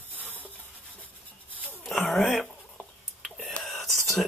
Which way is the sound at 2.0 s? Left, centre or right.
Centre.